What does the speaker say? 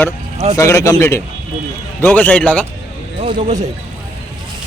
सगळं कंप्लीट आहे. दोघं साईडला का? हो, दोघं साईड.